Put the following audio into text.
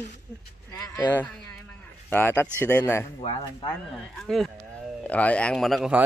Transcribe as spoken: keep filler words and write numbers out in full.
Nè, ăn nha, em ăn. Rồi tách xì tin nè. Quả lên cái nè. Rồi ăn mà nó còn hỏi.